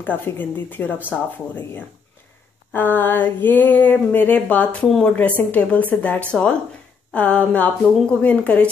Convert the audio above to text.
काफ़ी गंदी थी और अब साफ़ हो रही है। ये मेरे बाथरूम और ड्रेसिंग टेबल से that's all. मैं आप लोगों को भी इनकरेज।